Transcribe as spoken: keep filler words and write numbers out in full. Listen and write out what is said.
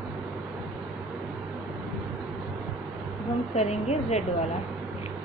अब हम करेंगे रेड वाला।